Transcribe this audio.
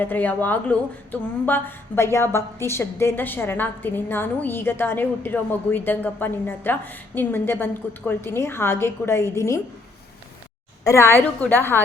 ಹತ್ರ ಯಾವಾಗಲೂ ತುಂಬ ಭಯ ಭಕ್ತಿ ಶ್ರದ್ಧೆಯಿಂದ ಶರಣಾಗ್ತೀನಿ. ನಾನು ಈಗ ತಾನೇ ಹುಟ್ಟಿರೋ ಮಗು ಇದ್ದಂಗಪ್ಪ ನಿನ್ನ ಹತ್ರ, ನಿನ್ನ ಮುಂದೆ ಬಂದು ಕೂತ್ಕೊಳ್ತೀನಿ, ಹಾಗೆ ಕೂಡ ಇದ್ದೀನಿ. ರಾಯರು ಕೂಡ.